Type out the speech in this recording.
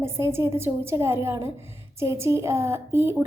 Message ചെയ്ത് ചോദിച്ച കാര്യമാണ്, ചേച്ചി ഈ.